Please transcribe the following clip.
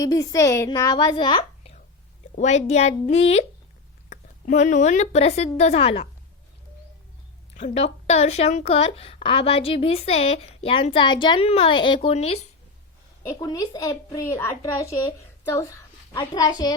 भिसे नावाचा वैज्ञानिक म्हणून प्रसिद्ध झाला. डॉक्टर शंकर आबाजी भिसे यांचा जन्म 19 एप्रिल 1800.